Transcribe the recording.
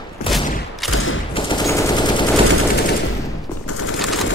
(no speech)